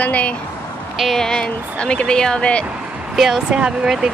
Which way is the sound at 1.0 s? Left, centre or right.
Centre.